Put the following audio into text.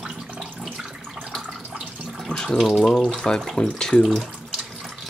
Actually a little low, 5.2.